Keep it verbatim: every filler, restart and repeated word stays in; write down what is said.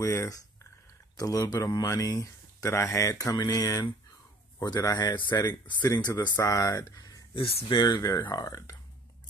With the little bit of money that I had coming in or that I had setting, sitting to the side, it's very, very hard.